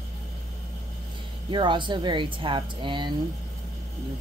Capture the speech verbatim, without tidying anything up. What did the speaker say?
You're also very tapped in. You're